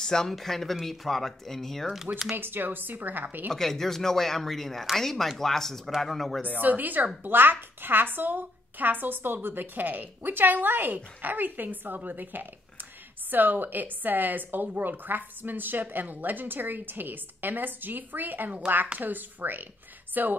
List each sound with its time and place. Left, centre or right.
0.0 s speech: centre
2.3 s a woman's voice: right
3.5 s speech: centre
6.4 s a woman's voice: right
7.2 s a woman's voice: right